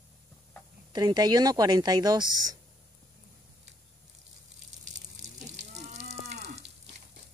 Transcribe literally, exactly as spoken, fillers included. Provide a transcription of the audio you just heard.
Treinta y uno cuarenta y dos.